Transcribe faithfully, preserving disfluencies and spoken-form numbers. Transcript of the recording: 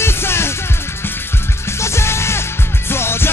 Złodzieje!